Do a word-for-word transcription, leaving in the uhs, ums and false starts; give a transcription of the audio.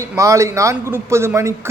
மாலை நான்கு முப்பது மணிக்கு.